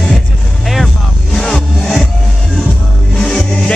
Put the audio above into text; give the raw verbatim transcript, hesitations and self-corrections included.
It's just his hair probably too.